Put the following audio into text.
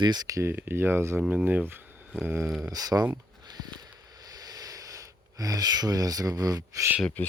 Диски я замінив сам. Що я зробив ще після?